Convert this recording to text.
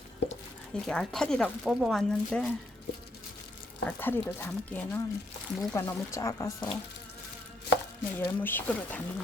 이게 알타리라고 뽑아왔는데 알타리로 담기에는 무가 너무 작아서 그냥 열무식으로 담는.